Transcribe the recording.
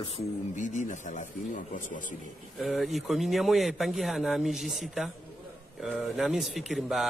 2030 wantru watsu waswili. I commune ya Moya ipangiha na miji sita. Nami nsifikiri mba.